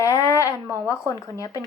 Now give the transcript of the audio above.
และแอนมองว่าคนคนนี้เป็น